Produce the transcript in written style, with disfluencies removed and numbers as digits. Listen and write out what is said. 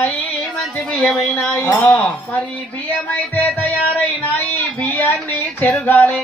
మంచి బియ్యమైనాయి. మరి బియ్యం అయితే తయారైనాయి, బియ్యాన్ని చెరుగాలి.